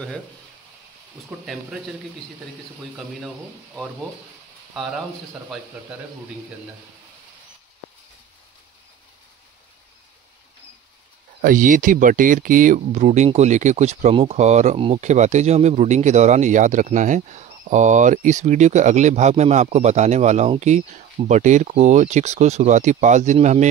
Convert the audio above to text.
है उसको टेम्परेचर के किसी तरीके से कोई कमी ना हो और वो आराम से सर्वाइव करता रहे ब्रूडिंग के अंदर। ये थी बटेर की ब्रूडिंग को लेके कुछ प्रमुख और मुख्य बातें जो हमें ब्रूडिंग के दौरान याद रखना है। और इस वीडियो के अगले भाग में मैं आपको बताने वाला हूँ कि बटेर को, चिक्स को शुरुआती 5 दिन में हमें।